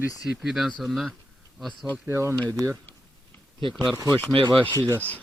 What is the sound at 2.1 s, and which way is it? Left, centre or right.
Speech, right.